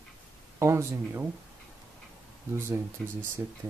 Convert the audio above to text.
11.270.